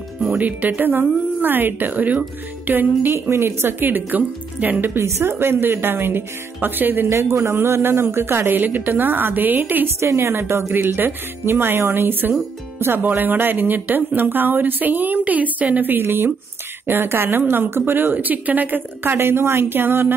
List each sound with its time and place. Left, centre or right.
0.3 s speech: right
7.1 s speech: right
9.9 s a woman's voice: right
10.7 s speech: right